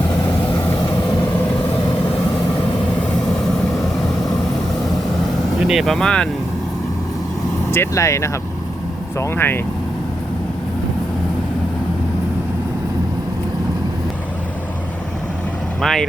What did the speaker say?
อยู่นี่ประมาณ 7 ไร่นะครับ 2 ไร่ มาอีก